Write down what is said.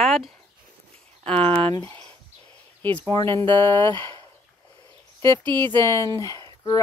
He's born in the 50s and grew